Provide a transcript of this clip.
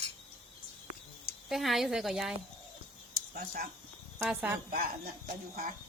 ไปหาอยู่ไสก่อยาย ปลาซัก ปลาซัก ปลาอันนั้นปลายูคา